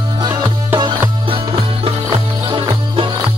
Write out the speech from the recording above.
(no speech)